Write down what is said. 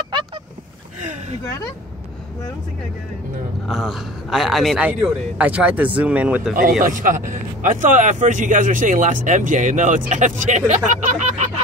You got it? I don't think I get it. No. I mean, I tried to zoom in with the video. Oh my god. I thought at first you guys were saying last MJ. No, it's FJ.